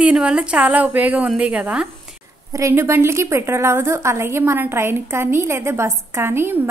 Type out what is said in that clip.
దీనివల్ల చాలా ఉపయోగం ఉంది కదా. రెండు బండ్లకి పెట్రోల్ అవ్వదు. అలాగే మనం ట్రైన్ కానీ లేదా బస్ కానీ.